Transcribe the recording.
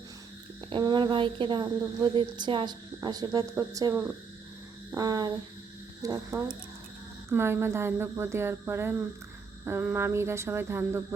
আমার ভাইকে ধান দুব্য দিচ্ছে, আশীর্বাদ করছে। আর দেখো মামিমা ধান দুব্য দেওয়ার পরে মামিরা সবাই ধান দুব্য।